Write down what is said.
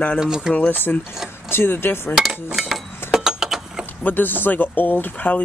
On and we're gonna listen to the differences. But this is like an old, probably.